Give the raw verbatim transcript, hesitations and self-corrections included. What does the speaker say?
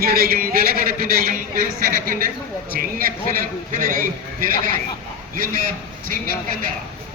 യുടെയും വിളവെടുപ്പിന്റെയും ഉത്സവത്തിന്റെ ചിങ്ങപ്പുല പുലരി പിറവായി. ഇന്ന് ചിങ്ങം ഒന്ന്.